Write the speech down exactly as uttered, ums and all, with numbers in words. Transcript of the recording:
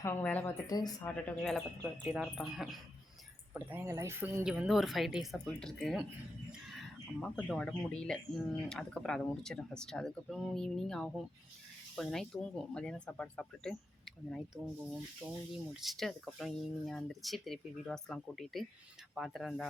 அவங்க வேலை பார்த்துட்டு சாப்பிட்டுட்டு அப்படியே வேலை பார்த்துட்டு அப்படி தான் இருப்பாங்க. அப்படி தான் எங்கள் லைஃப் இங்கே வந்து ஒரு ஃபைவ் டேஸாக போயிட்டுருக்கு. அம்மா கொஞ்சம் உடம்பு முடியல. அதுக்கப்புறம் அதை முடிச்சிடுறேன் ஃபஸ்ட்டு. அதுக்கப்புறம் ஈவினிங் ஆகும். கொஞ்ச நாள் தூங்குவோம். மதியானம் சாப்பாடு சாப்பிட்டுட்டு கொஞ்ச நாள் தூங்குவோம். தூங்கி முடிச்சுட்டு அதுக்கப்புறம் ஈவினிங் எழுந்திரிச்சி திருப்பி வீடு வாசல்லாம் கூட்டிகிட்டு பாத்திரம் இருந்தால்.